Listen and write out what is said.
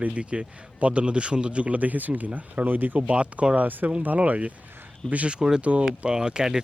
এইদিকে পদ্মা নদীর সৌন্দর্যগুলো দেখেছেন কিনা, কারণ ওইদিকেও বাঁধ করা আছে এবং ভালো লাগে। বিশেষ করে তো ক্যাডেট।